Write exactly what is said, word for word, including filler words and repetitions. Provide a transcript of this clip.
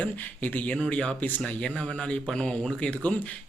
இது என்னுடைய ஆஃபீஸ், நான் என்ன வேணாலும் பண்ணுவேன், உனக்கு இதுக்கும்.